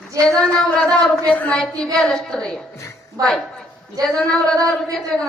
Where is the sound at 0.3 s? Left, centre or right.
Centre.